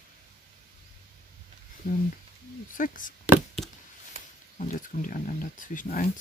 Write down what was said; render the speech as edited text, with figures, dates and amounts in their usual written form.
5, 6. Und jetzt kommen die anderen dazwischen. 1,